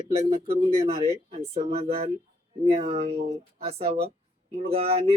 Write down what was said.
लग्न करून देणार आहे आणि समाधान असावं मुलगा.